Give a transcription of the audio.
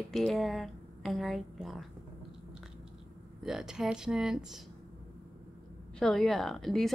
There and right there. The attachments. So yeah, these